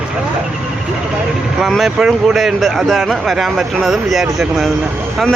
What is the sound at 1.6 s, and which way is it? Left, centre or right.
Speech, centre.